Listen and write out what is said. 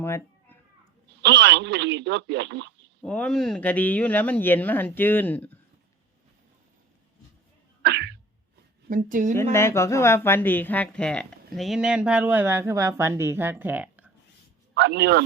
หมด มันก็ดีตัวเปียก โอ้ยมันก็ดีอยู่แล้วมันเย็นมันหันจืน มันจื้น เป็นไดก็คือว่าฝันดีคักแท้ได้ยินแน่นพารวยว่าคือว่าฝันดีคักแท้ ฝันอยู่